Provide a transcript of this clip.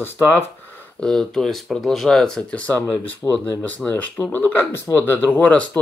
Состав, то есть продолжаются те самые бесплодные мясные штурмы. Ну как бесплодные, другой раз.